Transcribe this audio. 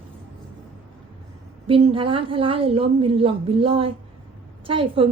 บินทะล้าทะล้าเลยล้มบินหล่องบินลอย ใช่เฟิง